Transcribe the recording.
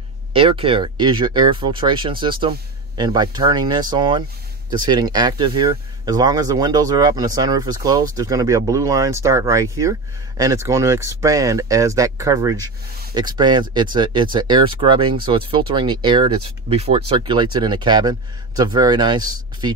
AirCare is your air filtration system, and by turning this on, just hitting active here, as long as the windows are up and the sunroof is closed, there's going to be a blue line start right here, and it's going to expand as that coverage expands. It's a air scrubbing, so it's filtering the air that's before it circulates it in the cabin. It's a very nice feature.